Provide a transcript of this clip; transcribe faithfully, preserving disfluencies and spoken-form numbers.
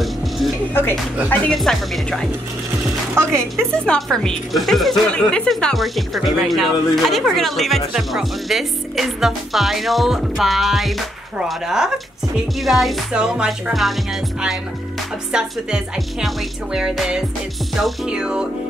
Okay, I think it's time for me to try. Okay, this is not for me. This is really, this is not working for me right now. I think we're gonna leave it to the pro. This is the final Vibe product. Thank you guys so much for having us. I'm obsessed with this. I can't wait to wear this. It's so cute.